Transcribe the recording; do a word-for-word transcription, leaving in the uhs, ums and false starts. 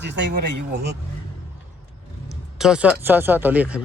สิใส่บ่ได้อยู่บ่ฮึ ซ้อซ้อซ้อซ้อตัวเลขให้